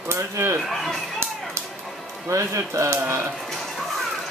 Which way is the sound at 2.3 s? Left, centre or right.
Right.